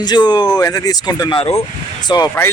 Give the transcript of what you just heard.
ఎంత తీసుకుంటున్నారు? So price.